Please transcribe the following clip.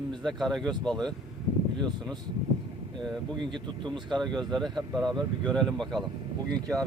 Bizde karagöz balığı biliyorsunuz. Bugünkü tuttuğumuz karagözleri hep beraber bir görelim bakalım. Bugünkü